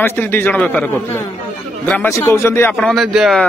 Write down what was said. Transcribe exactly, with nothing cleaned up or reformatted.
ସ୍ତ୍ରୀ ଦି ଜଣ ବେପାର କରୁଥିଲେ। ଗ୍ରାମବାସୀ କହୁଛନ୍ତି ଆପଣମାନେ।